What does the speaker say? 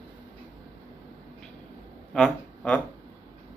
Ah, ah.